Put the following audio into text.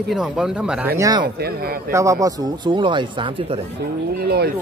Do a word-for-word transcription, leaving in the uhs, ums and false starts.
พี่น้องบ่ธรรมดาเงา แสนห้า แต่ว่าบ่สูงสูงร้อยสามสิบตัวใด สูงร้อย